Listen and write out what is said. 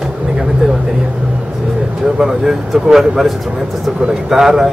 Únicamente de batería. Sí, yo toco varios instrumentos, toco la guitarra,